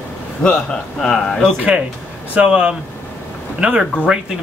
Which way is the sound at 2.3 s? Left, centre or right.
Centre.